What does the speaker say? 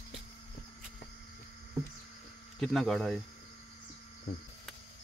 कितना गाढ़ा है ये?